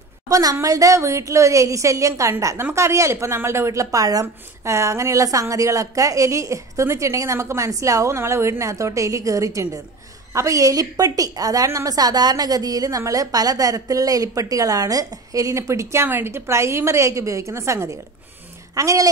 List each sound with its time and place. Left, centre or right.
0.3 s a woman's voice: right
8.2 s a woman's voice: right
16.1 s a woman's voice: right
18.8 s speech: right